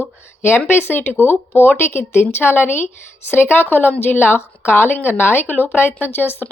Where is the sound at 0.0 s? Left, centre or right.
Left.